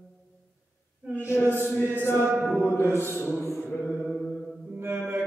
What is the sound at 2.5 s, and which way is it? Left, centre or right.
Mantra, left.